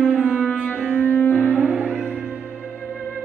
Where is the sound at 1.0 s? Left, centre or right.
Left.